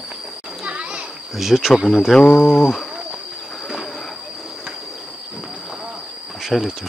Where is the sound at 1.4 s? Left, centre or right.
Centre.